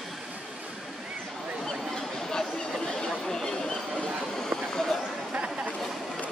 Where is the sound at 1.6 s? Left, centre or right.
Centre.